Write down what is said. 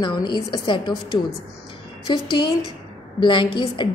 Noun is a set of tools. 15th blank is a.